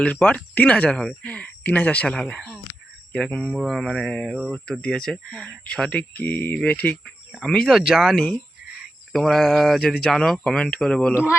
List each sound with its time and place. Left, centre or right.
0.0 s speech: centre
2.1 s speech: centre
3.4 s mantra: centre
3.8 s speech: centre
6.1 s speech: left
6.9 s speech: centre
7.7 s mantra: centre
9.1 s mantra: centre
10.0 s speech: centre
10.4 s mantra: centre
10.7 s speech: centre